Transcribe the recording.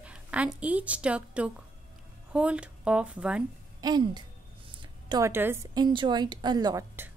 and each duck took hold of one end. Tortoise enjoyed a lot.